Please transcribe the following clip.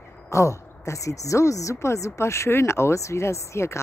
Oh, das sieht so super, super schön aus, wie das hier gerade.